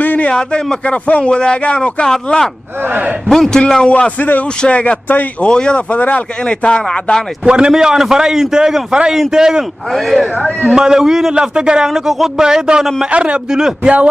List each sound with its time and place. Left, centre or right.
0.0 s a sound: left
0.3 s speech: centre
2.9 s a man's voice: right
3.3 s speech: centre
4.2 s speech: left
4.6 s speech: left
5.9 s speech: left
6.4 s speech: centre
7.4 s a man's voice: centre
7.7 s a man's voice: centre
9.9 s a man's voice: centre
10.7 s a man's voice: centre
13.5 s a man's voice: centre